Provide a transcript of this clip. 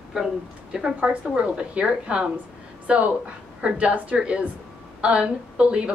From different parts of the world, but here it comes. So her duster is unbelievable.